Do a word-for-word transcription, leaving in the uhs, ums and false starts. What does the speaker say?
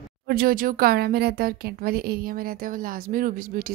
और जो जो ओकाड़ा में रहता है और कैंट वाले एरिया में रहता है, वो लाजमी रूबीज़ ब्यूटी।